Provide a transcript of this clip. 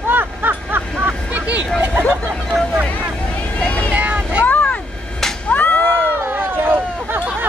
Sticky! Take him down! Run! Oh! Watch out!